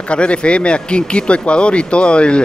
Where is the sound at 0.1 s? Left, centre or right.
Left.